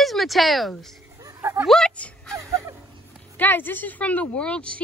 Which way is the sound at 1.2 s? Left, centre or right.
Centre.